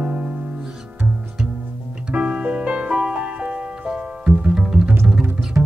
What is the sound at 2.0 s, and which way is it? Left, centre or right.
Music, right.